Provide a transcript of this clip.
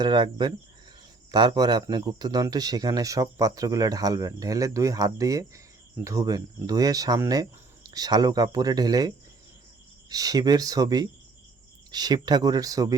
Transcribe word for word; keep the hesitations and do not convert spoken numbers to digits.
রাখবেন। তারপরে আপনি গুপ্তধনটি সেখানে সব পাত্রগুলো ঢালবেন, ঢেলে দুই হাত দিয়ে ধুবেন। ধুয়ে সামনে শালু কাপড়ে ঢেলে শিবের ছবি, শিব ঠাকুরের ছবি।